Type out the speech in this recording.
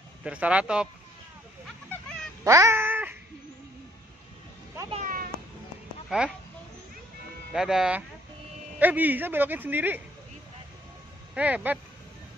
Triceratops. Wah. Dadah. Hah? Dadah. Bisa belokin sendiri. Hebat.